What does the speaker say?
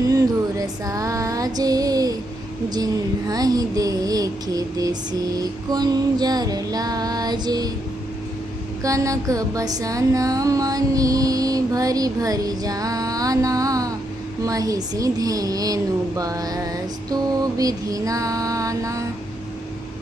सिंधुर साजे, जिन्हहि देखि दिसि कुंजर लाजे। कनक बसन मनि भरि भरि जाना, महिषि धेनु बस्तु विधि नाना।